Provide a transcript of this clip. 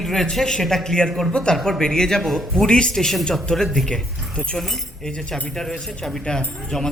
রয়েছে সেটা ক্লিয়ার করব, তারপর বেরিয়ে যাব পুরী স্টেশন চত্বরের দিকে। তো চলুন, এই যে চাবিটা রয়েছে, চাবিটা জমা।